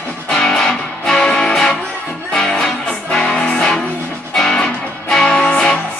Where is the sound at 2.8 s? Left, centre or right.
Centre.